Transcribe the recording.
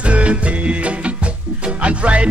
Sunday and Friday.